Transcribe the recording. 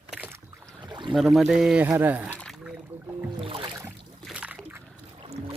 नर्मदे हर.